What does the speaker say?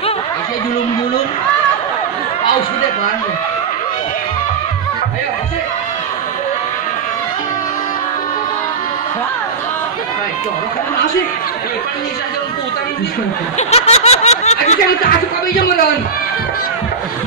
Asia julung-julung. Paus gede pelan. Ayo, kasih. Hai, jorok kan masih. Pan bisa jalan putar ini. Aja jangan tak asup kabeh meureun.